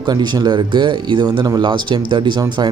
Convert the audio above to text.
கண்டிஷனில் இருக்குது. இது வந்து நம்ம லாஸ்ட் டைம் 37,500.